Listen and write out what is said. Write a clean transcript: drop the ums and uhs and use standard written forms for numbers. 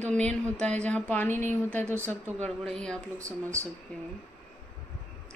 तो मेन होता है, जहाँ पानी नहीं होता है तो सब तो गड़बड़ ही है, आप लोग समझ सकते हो।